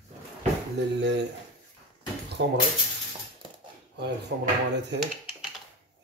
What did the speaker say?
للخمرة، هاي الخمرة مالتها.